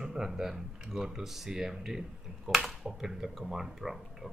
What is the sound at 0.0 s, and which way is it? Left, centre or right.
Speech, centre.